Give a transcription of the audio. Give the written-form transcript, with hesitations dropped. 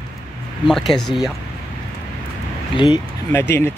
المركزية لمدينة.